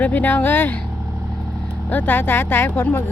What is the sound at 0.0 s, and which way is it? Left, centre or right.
Speech, left.